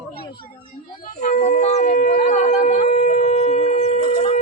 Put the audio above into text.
করতে হবে, বলতে হবে।